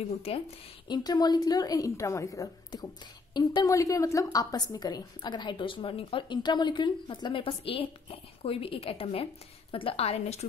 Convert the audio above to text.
होते हैं, intermolecular and intramolecular. देखो इंटरमोलिकुलर मतलब आपस में करें अगर हाइड्रोजन बॉन्डिंग, और इंट्रामोलिकुलर मतलब मेरे पास एक कोई भी एक एटम है, मतलब RNH2।